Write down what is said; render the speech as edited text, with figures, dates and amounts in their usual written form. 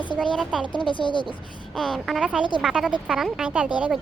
বেশি গরিয়েরে তেল এক্কিনি বেশি অই গিয়ে। অনরা চাইলে কি বাটারও দিত ফারন, আঁই তেল দিয়েরে গইজ্জি।